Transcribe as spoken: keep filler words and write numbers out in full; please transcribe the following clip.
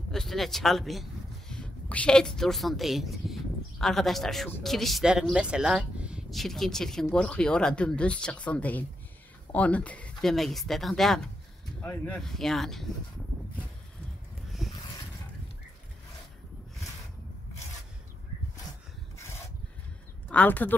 Üstüne çal bir şey dursun deyin. Arkadaşlar şu kirişlerin mesela çirkin çirkin korkuyor, orada dümdüz çıksın deyin. Onu demek istedim değil mi? Aynen. Yani. Altı.